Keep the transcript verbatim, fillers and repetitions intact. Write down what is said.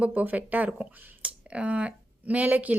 பர்ஃபெக்டாக இருக்கும். மேலே கீழே.